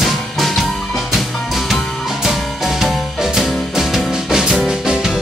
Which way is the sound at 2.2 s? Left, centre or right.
Centre.